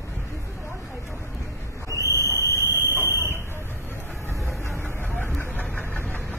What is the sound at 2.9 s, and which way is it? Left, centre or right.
Fire alarm, right.